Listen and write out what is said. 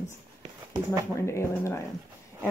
He's much more into Alien than I am.